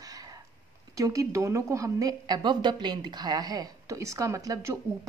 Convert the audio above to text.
क्योंकि दोनों को हमने above the plane दिखाया है, तो इसका मतलब जो ऊपर।